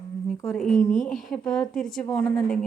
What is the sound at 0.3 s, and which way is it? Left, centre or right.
A woman's voice, centre.